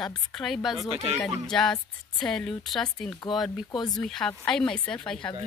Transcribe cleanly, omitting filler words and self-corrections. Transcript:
Subscribers, what I can just tell you, trust in God, because I myself, I have.